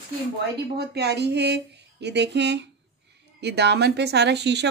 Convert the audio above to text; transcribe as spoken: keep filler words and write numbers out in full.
इसकी एम्ब्रॉयडरी बहुत प्यारी है। ये देखें, ये दामन पे सारा शीशा।